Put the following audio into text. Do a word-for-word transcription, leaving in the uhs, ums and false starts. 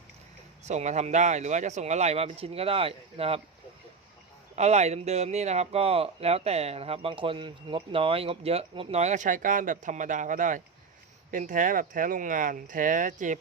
ส่งมาทำได้หรือว่าจะส่งอะไหล่มาเป็นชิ้นก็ได้นะครับ อะไหล่เดิมๆนี่นะครับก็แล้วแต่นะครับบางคนงบน้อยงบเยอะงบน้อยก็ใช้ก้านแบบธรรมดาก็ได้ เป็นแท้แบบแท้โรงงานแท้ เจ